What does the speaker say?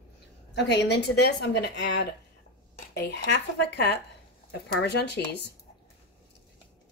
Okay, and then to this, I'm going to add a half of a cup of Parmesan cheese.